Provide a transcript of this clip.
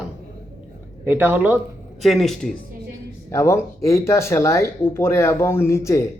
এটা হলো chain stitch, এবং এইটা সেলাই উপরে এবং নিচে।